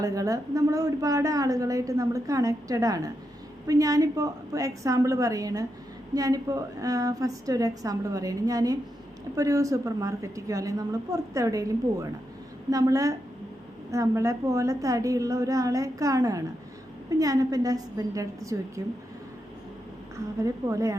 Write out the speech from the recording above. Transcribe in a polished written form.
നമ്മൾ ഒരുപാട് ആളുകളായിട്ട് നമ്മൾ കണക്റ്റഡാണ്. ഇപ്പം ഞാനിപ്പോൾ എക്സാമ്പിൾ പറയാണ്, ഞാനിപ്പോൾ ഫസ്റ്റ് ഒരു എക്സാമ്പിൾ പറയാണ്. ഞാൻ ഇപ്പോൾ ഒരു സൂപ്പർ മാർക്കറ്റിലേക്കോ അല്ലെങ്കിൽ നമ്മൾ പുറത്തെവിടെയെങ്കിലും പോവുകയാണ്, നമ്മൾ നമ്മളെ പോലെ തടിയുള്ള ഒരാളെ കാണുകയാണ്. അപ്പം ഞാനിപ്പോൾ എന്റെ ഹസ്ബൻഡിന്റെ അടുത്ത് ചോദിക്കും, അവരെ പോലെയാണ്.